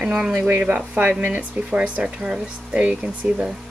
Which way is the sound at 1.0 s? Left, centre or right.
Right.